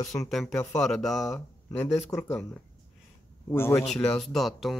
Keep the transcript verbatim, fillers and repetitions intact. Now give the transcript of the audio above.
Suntem pe afară, dar ne descurcăm noi. Ui, bă, ce le-ați dat-o.